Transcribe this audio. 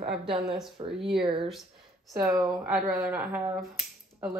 I've done this for years, so I'd rather not have a